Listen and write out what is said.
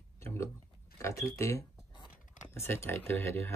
Trong đủ cả thứ tiếng. Nó sẽ chạy từ hệ điều hành.